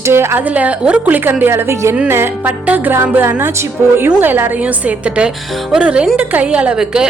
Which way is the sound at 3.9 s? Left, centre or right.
Right.